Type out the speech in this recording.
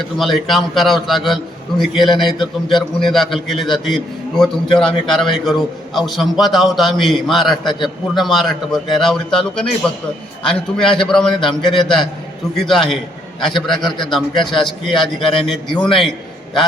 तुम्हाला हे काम करावंच लागेल, तुम्ही केलं नाही तर तुमच्यावर गुन्हे दाखल केले जातील किंवा तुमच्यावर आम्ही कारवाई करू. अहो, संपात आहोत आम्ही महाराष्ट्राच्या, पूर्ण महाराष्ट्रभर, काय राहुरी तालुका नाही फक्त. आणि तुम्ही अशाप्रमाणे धमक्या देता, चुकीचं आहे. अशा प्रकारच्या धमक्या शासकीय अधिकाऱ्याने देऊ नये. त्या.